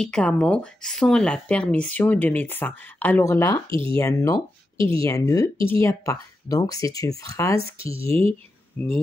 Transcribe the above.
Médicaments sans la permission du médecin. Alors là, il y a non, il y a ne, il y a pas. Donc, c'est une phrase qui est